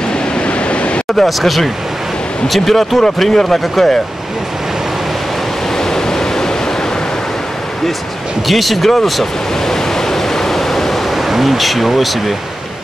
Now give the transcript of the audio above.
Да, скажи. Температура примерно какая? 10. 10 градусов? Ничего себе.